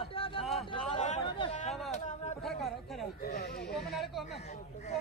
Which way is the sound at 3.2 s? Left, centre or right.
Left.